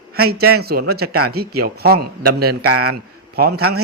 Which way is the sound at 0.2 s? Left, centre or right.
Right.